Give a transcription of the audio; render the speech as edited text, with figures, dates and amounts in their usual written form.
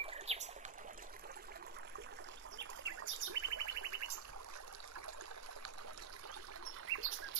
(no speech)